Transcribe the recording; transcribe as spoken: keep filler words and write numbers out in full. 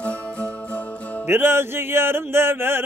Birazcık yarım derler.